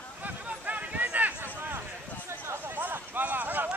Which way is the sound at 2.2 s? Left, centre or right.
Right.